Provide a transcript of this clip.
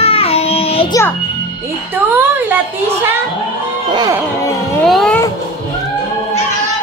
Yo. ¿Y tú? ¿Y la Tisha?